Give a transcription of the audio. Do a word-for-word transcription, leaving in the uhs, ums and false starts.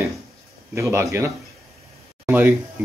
देखो भाग गया ना हमारी।